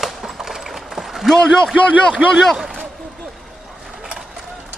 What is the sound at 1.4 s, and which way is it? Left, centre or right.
Speech, centre.